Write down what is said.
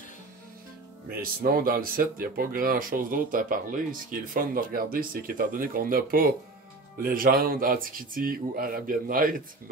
Mais sinon, dans le set, il n'y a pas grand-chose d'autre à parler. Ce qui est le fun de regarder, c'est qu'étant donné qu'on n'a pas Legend, Antiquity ou Arabian Night,